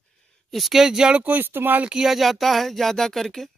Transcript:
इसके जड़ को इस्तेमाल किया जाता है ज़्यादा करके।